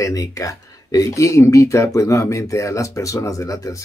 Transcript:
Y invita pues nuevamente a las personas de la tercera.